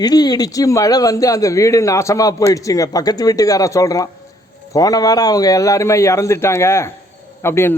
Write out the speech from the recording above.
இடி இடித்து மழை வந்து அந்த வீடு நாசமாக போயிடுச்சுங்க. பக்கத்து வீட்டுக்காரன் சொல்கிறான், போன வாரம் அவங்க எல்லாருமே இறந்துட்டாங்க அப்படின்னு.